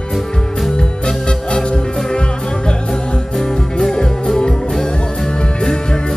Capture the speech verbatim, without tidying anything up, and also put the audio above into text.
Asking for a bed. Oh, you can't.